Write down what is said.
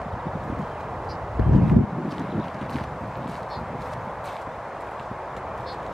(no speech)